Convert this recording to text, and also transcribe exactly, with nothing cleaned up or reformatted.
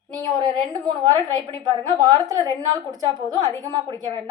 நீங்கள் ஒரு ரெண்டு மூணு வாரம் ட்ரை பண்ணி பாருங்கள். வாரத்தில் ரெண்டு நாள் குடித்தா போதும், அதிகமாக குடிக்க வேண்டாம்.